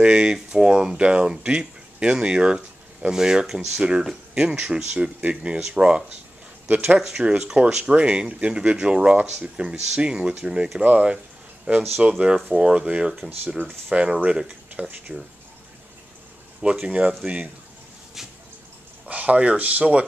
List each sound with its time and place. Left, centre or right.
0.0 s speech: centre
6.7 s speech: right
7.0 s speech: centre; by 9.7 s right
9.7 s speech: centre
14.7 s speech: right
16.8 s speech: right
19.0 s speech: right